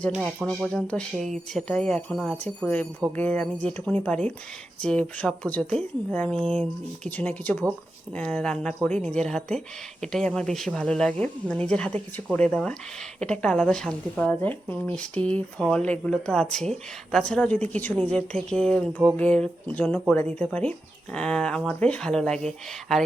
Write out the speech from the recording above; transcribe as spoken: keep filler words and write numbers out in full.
জন্য এখনও পর্যন্ত সেই ইচ্ছেটাই এখনও আছে। ভোগে আমি যেটুকুনি পারি যে সব পুজোতে আমি কিছু না কিছু ভোগ রান্না করি নিজের হাতে, এটাই আমার বেশি ভালো লাগে। নিজের হাতে কিছু করে দেওয়া, এটা একটা আলাদা শান্তি পাওয়া যায়। মিষ্টি ফল এগুলো তো আছে, তাছাড়াও যদি কিছু নিজের থেকে ভোগের জন্য করে দিতে পারি আমার বেশ ভালো লাগে। আর।